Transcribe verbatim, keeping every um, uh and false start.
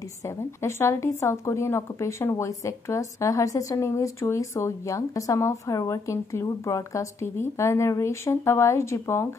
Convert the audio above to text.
Seven. Nationality South Korean, occupation voice actress. Uh, her sister name is Choi So Young. Some of her work include broadcast T V, uh, narration, Hawaii Jipong.